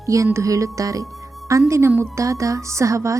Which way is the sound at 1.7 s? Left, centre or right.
Right.